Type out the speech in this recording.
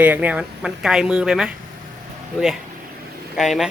รกเนี่ยมันไกลมือไปไหม ดูดิ ไกลไหม